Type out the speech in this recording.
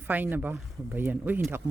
Fine na ba? Ano ba yan? Uy, hindi ako.